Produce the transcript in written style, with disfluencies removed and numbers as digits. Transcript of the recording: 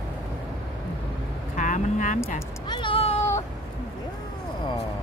ขามันงามจ้ะ Hallo. Ja.